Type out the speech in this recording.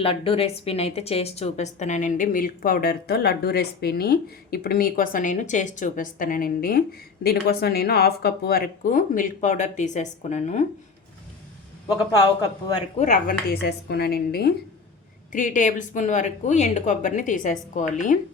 లడ్డు రెసిపీని అయితే చేసి చూపిస్తున్నానండి. మిల్క్ పౌడర్తో లడ్డు రెసిపీని ఇప్పుడు మీకోసం నేను చేసి చూపిస్తున్నానండి. దీనికోసం నేను హాఫ్ కప్పు వరకు మిల్క్ పౌడర్ తీసేసుకున్నాను. ఒక పావు కప్పు వరకు రవ్వను తీసేసుకున్నానండి. 3 టేబుల్ స్పూన్ వరకు ఎండు కొబ్బరిని తీసేసుకోవాలి.